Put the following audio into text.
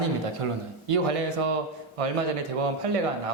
아닙니다. 결론은. 이와 관련해서 얼마 전에 대법원 판례가